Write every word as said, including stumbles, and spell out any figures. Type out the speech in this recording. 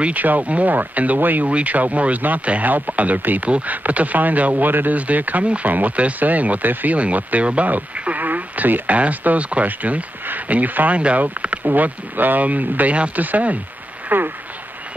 Reach out more. And the way you reach out more is not to help other people, but to find out what it is they're coming from, what they're saying, what they're feeling, what they're about. Mm-hmm. So you ask those questions, and you find out what um, they have to say. Hmm.